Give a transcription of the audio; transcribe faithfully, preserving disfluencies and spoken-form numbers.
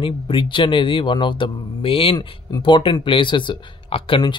Bridge అనేది one of the main important places. అక్కడ నుంచి.